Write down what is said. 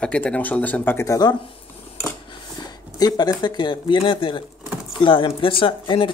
Aquí tenemos el desempaquetador y parece que viene de la empresa